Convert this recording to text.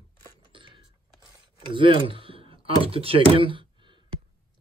Then, after checking,